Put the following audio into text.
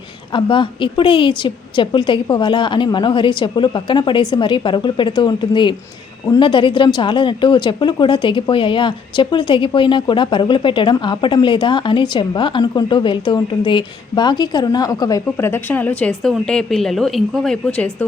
అబ్బా, ఇప్పుడే ఈ చెప్పులు తెగిపోవాలా అని మనోహరి చెప్పులు పక్కన పడేసి మరీ పరుగులు పెడుతూ ఉంటుంది. ఉన్న దరిద్రం చాలనట్టు చెప్పులు కూడా తెగిపోయాయా, చెప్పులు తెగిపోయినా కూడా పరుగులు పెట్టడం ఆపటం లేదా అని చెంబ అనుకుంటూ వెళ్తూ ఉంటుంది. బాగీ కరుణ ఒకవైపు ప్రదక్షిణలు చేస్తూ ఉంటే పిల్లలు ఇంకోవైపు చేస్తూ.